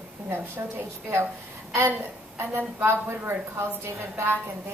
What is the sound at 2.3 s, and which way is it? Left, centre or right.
A woman's voice, right.